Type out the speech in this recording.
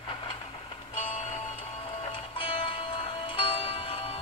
(no speech)